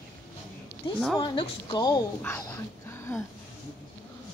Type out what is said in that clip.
No? This one looks gold. Oh my god.